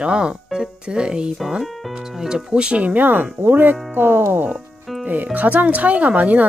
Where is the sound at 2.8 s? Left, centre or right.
Right.